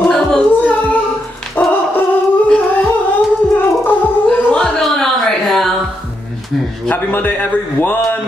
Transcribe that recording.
There's a lot going on right now. Happy Monday, everyone.